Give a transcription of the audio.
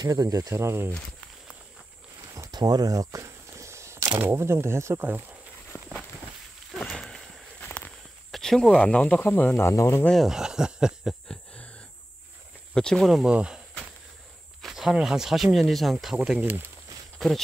그래도 이제 전화를, 통화를 한 5분 정도 했을까요? 그 친구가 안 나온다 하면 안 나오는 거예요. 그 친구는 뭐 산을 한 40년 이상 타고 다닌 그런.